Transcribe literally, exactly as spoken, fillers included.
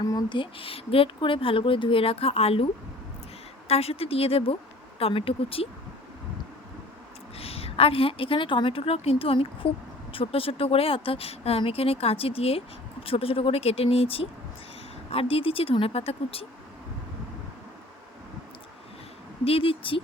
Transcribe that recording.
মধ্যে গ্রেট করে ভালো করে ধুয়ে রাখা আলু, তার সাথে দিয়ে দেব টমেটো কুচি। আর হ্যাঁ, এখানে টমেটোটাও কিন্তু আমি খুব ছোট্ট ছোট্ট করে, অর্থাৎ আমি এখানে কাঁচি দিয়ে খুব ছোটো ছোটো করে কেটে নিয়েছি। আর দিয়ে দিচ্ছি ধনে পাতা কুচি, দিয়ে দিচ্ছি।